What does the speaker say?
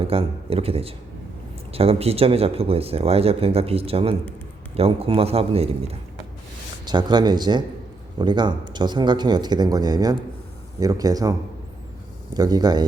그러니까 이렇게 되죠. 자, 그럼 B점의 좌표 구했어요. Y좌표니까 B점은 0,4분의 1입니다. 자, 그러면 이제 우리가 저 삼각형이 어떻게 된 거냐면 이렇게 해서 여기가 A,